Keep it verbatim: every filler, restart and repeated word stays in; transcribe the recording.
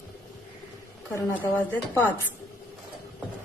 कारण आता वाजलेत पाच.